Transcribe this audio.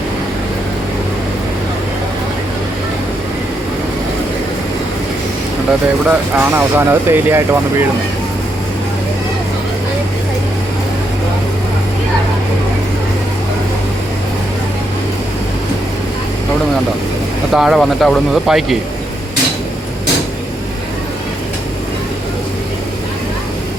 കണ്ടോ, ഇവിടെ ആണ് അവസാനം അത് തേയിലയായിട്ട് വന്ന് വീഴുന്നത്. അവിടെ നിന്ന് കണ്ടോ, താഴെ വന്നിട്ട് അവിടെ നിന്ന് പാക്ക് ചെയ്യും.